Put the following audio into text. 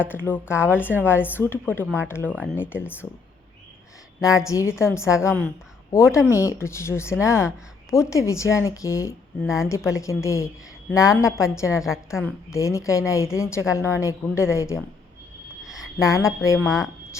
రాత్రులు, కావలసిన వారి సూటిపోటి మాటలు అన్నీ తెలుసు. నా జీవితం సగం ఓటమి రుచి చూసినా పూర్తి విజయానికి నాంది పలికింది నాన్న పంచిన రక్తం, దేనికైనా ఎదిరించగలను అనే గుండె ధైర్యం. నాన్న ప్రేమ.